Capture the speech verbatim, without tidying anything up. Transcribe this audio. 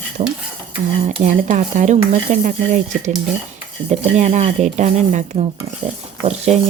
ഞാൻ താത്താരും ഉമ്മയൊക്കെ ഉണ്ടാക്കുന്ന കഴിച്ചിട്ടുണ്ട്. ഇതിപ്പോൾ ഞാൻ ആദ്യമായിട്ടാണ് ഉണ്ടാക്കി നോക്കുന്നത്. കുറച്ച് കഴിഞ്ഞ്.